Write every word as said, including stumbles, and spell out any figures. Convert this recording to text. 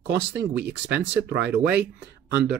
Costing, we expense it right away. Under